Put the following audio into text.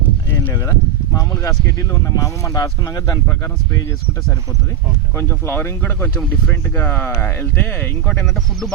ఏం లేవు కదా. మామూలుగా ఆ స్కెడ్యూల్ ఉన్న మామూలు మనం రాసుకున్నాం కదా, దాని ప్రకారం స్ప్రే చేసుకుంటే సరిపోతుంది. కొంచెం ఫ్లవరింగ్ కూడా కొంచెం డిఫరెంట్గా వెళ్తే, ఇంకోటి ఏంటంటే ఫుడ్.